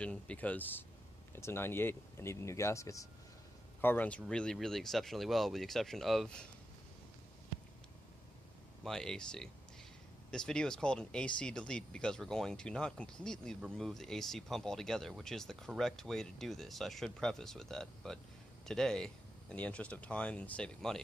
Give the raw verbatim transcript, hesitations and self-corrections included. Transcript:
Because it's a ninety-eight and needed new gaskets. Car runs really, really exceptionally well, with the exception of my A C. This video is called an A C delete because we're going to not completely remove the A C pump altogether, which is the correct way to do this. I should preface with that, but today, in the interest of time and saving money,